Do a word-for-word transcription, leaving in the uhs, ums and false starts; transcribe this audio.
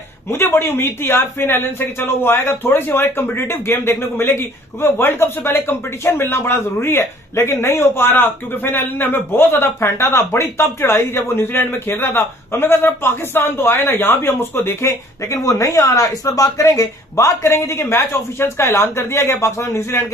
मुझे बड़ी उम्मीद थी यार फिन एलन से कि चलो वो आएगा, थोड़ी सी वहां एक कॉम्पिटिटिव गेम देखने को मिलेगी, क्योंकि वर्ल्ड कप से पहले कंपटीशन मिलना बड़ा जरूरी है, लेकिन नहीं हो पा रहा क्योंकि फिन एलन ने हमें बहुत ज्यादा फेंटा था, बड़ी तब चढ़ाई थी जब वो न्यूजीलैंड में खेल रहा था। हमने कहा जरा पाकिस्तान तो आए ना, यहां भी हम उसको देखें, लेकिन वो नहीं आ रहा। इस पर बात करेंगे बात करेंगे जी कि मैच ऑफिशियल्स का ऐलान कर दिया गया पाकिस्तान न्यूजीलैंड।